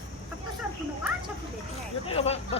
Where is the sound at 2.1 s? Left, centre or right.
Left.